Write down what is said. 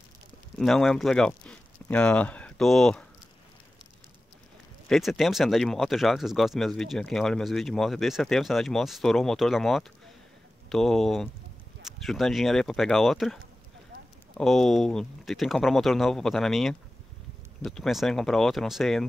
Não é muito legal. Tô desde setembro sem andar de moto já, vocês gostam dos meus vídeos, quem olha meus vídeos de moto, desde setembro sem andar de moto, estourou o motor da moto. Tô juntando dinheiro aí pra pegar outra. Ou tem que comprar um motor novo pra botar na minha. Eu tô pensando em comprar outra, não sei ainda.